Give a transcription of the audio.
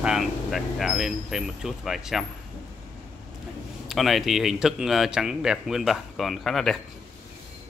Hàng đẩy giá lên thêm một chút, vài trăm. Con này thì hình thức trắng đẹp, nguyên bản còn khá là đẹp.